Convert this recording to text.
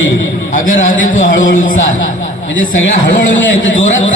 अगं राधे तू हळूहळू चाल, म्हणजे सगळ्या हळूहळू नाही तर जोरात.